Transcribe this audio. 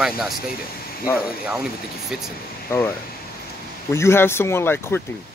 Might not stay there. You know, I don't even think he fits in there. All right. When you have someone like Quickley,